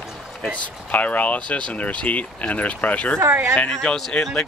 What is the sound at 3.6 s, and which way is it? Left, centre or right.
Speech, centre.